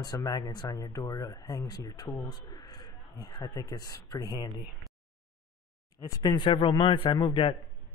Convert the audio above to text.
Some magnets on your door to hang your tools. I think it's pretty handy. It's been several months. I moved that